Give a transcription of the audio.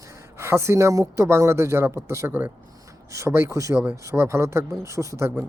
হাসিনা মুক্ত বাংলাদেশ যারা প্রত্যাশা করে সবাই খুশি হবে। সবাই ভালো থাকবেন, সুস্থ থাকবেন।